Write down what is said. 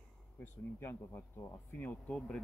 Questo è un impianto fatto a fine ottobre.